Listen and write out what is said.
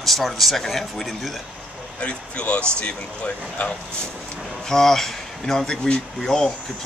The start of the second half, we didn't do that. How do you feel Steven play out? I think we all could play.